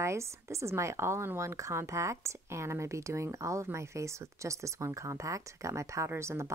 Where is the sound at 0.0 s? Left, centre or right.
Right.